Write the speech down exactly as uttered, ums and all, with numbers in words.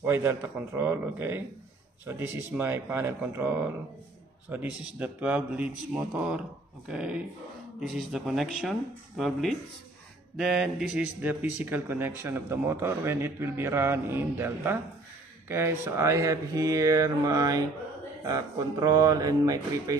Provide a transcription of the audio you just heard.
Y delta control. Okay, so this is my panel control. So this is the twelve leads motor. Okay, this is the connection, twelve leads. Then this is the physical connection of the motor when it will be run in delta. Okay, so I have here my uh, control and my three-phase.